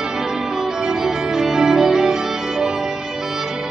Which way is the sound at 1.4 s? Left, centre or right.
Centre.